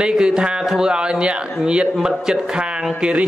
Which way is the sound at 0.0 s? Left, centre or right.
Centre.